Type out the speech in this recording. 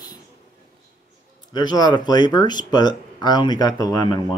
There's a lot of flavors, but I only got the lemon one.